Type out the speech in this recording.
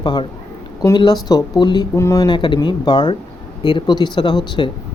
পাহাড়। কুমিল্লাস্থ পল্লী উন্নয়ন একাডেমি বার্ড এর প্রতিষ্ঠাতা হচ্ছে।